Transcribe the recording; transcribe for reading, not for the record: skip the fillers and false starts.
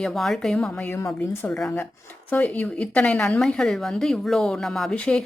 வாழ்க்கையும் அமையும் அப்படின்னு சொல்கிறாங்க. ஸோ இத்தனை நன்மைகள் வந்து இவ்வளோ நம்ம அபிஷேகம்.